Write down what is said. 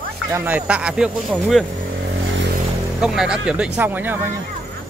Em này tạ tiếc vẫn còn nguyên. Công này đã kiểm định xong rồi nhá các bác nhá.